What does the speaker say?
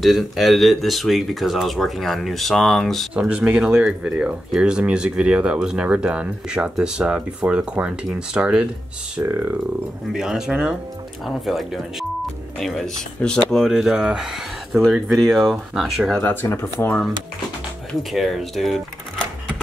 Didn't edit it this week because I was working on new songs, so I'm just making a lyric video. Here's the music video that was never done. We shot this before the quarantine started, so I'm gonna be honest right now, I don't feel like doing shit. Anyways, I just uploaded the lyric video. Not sure how that's gonna perform, but who cares, dude?